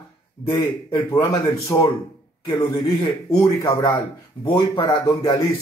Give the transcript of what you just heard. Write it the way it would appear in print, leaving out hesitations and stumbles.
del programa del Sol, que lo dirige Uri Cabral. Voy para donde Alicia.